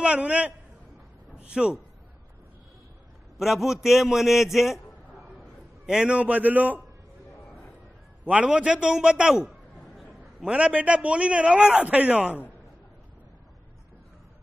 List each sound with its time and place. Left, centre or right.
0.0 s a man's voice: centre
3.3 s a man's voice: centre
6.0 s a man's voice: right
8.3 s a man's voice: right
9.8 s chatter: centre
10.4 s a man's voice: centre